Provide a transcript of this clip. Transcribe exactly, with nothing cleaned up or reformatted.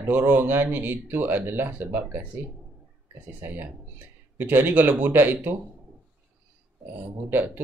Dorongannya itu adalah sebab kasih kasih sayang. Kecuali kalau budak itu uh, budak tu.